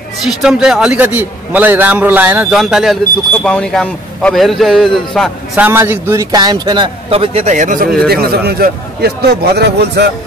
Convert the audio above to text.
System चाहिँ अलिकति मलाई राम्रो लागेन, जनताले अलिकति दुःख पाउने काम। अब हेर्नु चाहिँ सामाजिक दूरी कायम छैन, तपाईँ त्यता हेर्न सक्नुहुन्छ, देख्न सक्नुहुन्छ, यस्तो भद्रगोल छ।